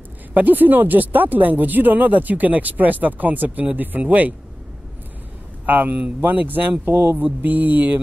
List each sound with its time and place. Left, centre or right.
0.3 s speech: right
5.7 s speech: right